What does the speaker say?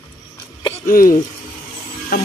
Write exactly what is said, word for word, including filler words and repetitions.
Ừ.